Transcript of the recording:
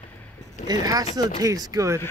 It has to taste good.